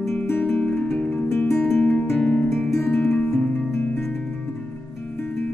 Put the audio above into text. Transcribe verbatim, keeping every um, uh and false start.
(no speech)